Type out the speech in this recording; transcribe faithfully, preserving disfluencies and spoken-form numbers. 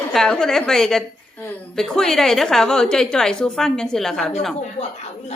ค่ะผู้ใดไปก็ ไปคุยได้เด้อค่ะเว้าจ่อยๆสู่ฟังจังซี่ล่ะค่ะพี่น้อง พวกเอา